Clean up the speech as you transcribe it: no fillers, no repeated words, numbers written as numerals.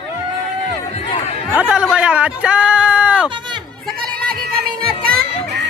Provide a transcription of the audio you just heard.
Ada lumayan kacau. Sekali lagi kami ingatkan.